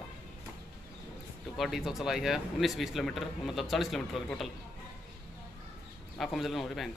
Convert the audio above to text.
तो गाड़ी तो चलाई है 19-20 किलोमीटर, मतलब 40 किलोमीटर होगी टोटल। आंखों में जलन हो रही बैंक।